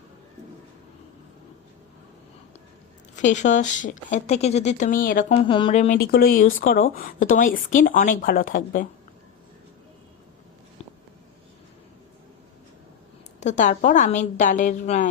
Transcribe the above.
Face wash এর থেকে যদি তুমি এরকম হোম রেমেডিগুলো ইউজ করো তো তোমার স্কিন অনেক ভালো থাকবে। তো তারপর আমি ডালের